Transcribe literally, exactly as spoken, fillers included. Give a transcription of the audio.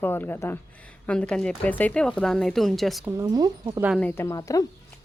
కదా, అందుకని చెప్పేసి అయితే ఒకదాన్ని అయితే ఉంచేసుకున్నాము, ఒకదాన్ని అయితే మాత్రం.